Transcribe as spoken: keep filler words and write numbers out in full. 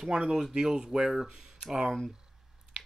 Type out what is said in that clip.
One of those deals where um,